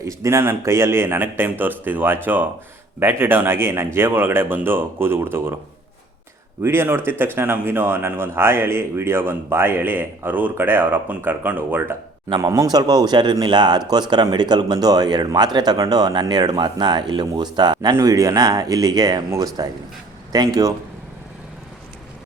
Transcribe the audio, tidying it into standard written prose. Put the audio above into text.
ಇಷ್ಟು ದಿನ ನನ್ನ ಕೈಯಲ್ಲಿ ನನಗೆ ಟೈಮ್ ತೋರಿಸ್ತಿದ್ದು watch battery down ಆಗಿ ನನ್ನ ಜೇಬೊಳಗಡೆ ಬಂದು ಕೂದು ಬಿಡ್ತು ಗುರು. ವಿಡಿಯೋ ನೋಡ್ತಿದ್ದ ತಕ್ಷಣ ನಮ್ಮ ವಿನೋ ನನಗೊಂದು ಹಾಯ್ ಹೇಳಿ, ವಿಡಿಯೋಗೊಂದು ಬಾಯ್ ಹೇಳಿ ಅವ್ರ ಊರ ಕಡೆ ಅವ್ರ ಅಪ್ಪನ ಕರ್ಕೊಂಡು ಹೊರಟ. ನಮ್ಮ ಅಮ್ಮಂಗೆ ಸ್ವಲ್ಪ ಹುಷಾರಿರ್ಲಿಲ್ಲ, ಅದಕ್ಕೋಸ್ಕರ ಮೆಡಿಕಲ್ಗೆ ಬಂದು ಎರಡು ಮಾತ್ರೆ ತಗೊಂಡು ನನ್ನ ಎರಡು ಮಾತನ್ನ ಇಲ್ಲಿ ಮುಗಿಸ್ತಾ ನನ್ನ ವಿಡಿಯೋನ ಇಲ್ಲಿಗೆ ಮುಗಿಸ್ತಾ ಇದ್ದೀನಿ. Thank you.